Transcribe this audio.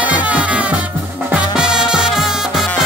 (no speech)